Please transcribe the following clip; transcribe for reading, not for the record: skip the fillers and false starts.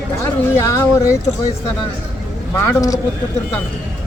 ಯಾರು ಯಾವ ರೈತ ಬಯಸ್ತಾನ? ಮಾಡು ನೋಡ್ಕೋತ ಕೂತಿರ್ತಾನ.